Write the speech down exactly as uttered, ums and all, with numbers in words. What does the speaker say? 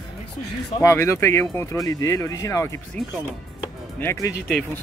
Meio sujinho só. Uma vez eu peguei o controle dele, original, aqui pro cincão, mano. Nem acreditei, funcionou.